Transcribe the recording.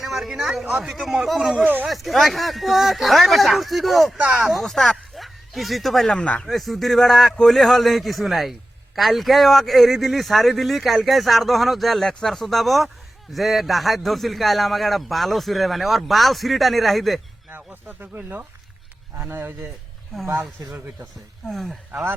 মার্গি নাই ও তুই তো পুরুষ। এই বেটা। ওস্তাদ, ওস্তাদ, কিছুই তো পাইলাম না। ওই সুধীর বেড়া কইলে হল নেই, কিছু নাই। কালকে ওক এরি দিলি, সারি দিলি, কালকে চার দোকানত যে লেকচার সুদাব যে ডাকাত ধরছিল কাল আমাকে একটা বালও ছিঁড়ে, মানে ওর বাল ছিঁড়ি টানি রাহি দে। না, ওস্তাদ তো কইলো আনা ওই যে বাল ছিড়বার কইতাছে আবার।